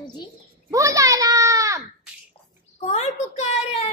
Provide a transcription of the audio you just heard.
जी। भोलाराम। कौन पुकार रहा?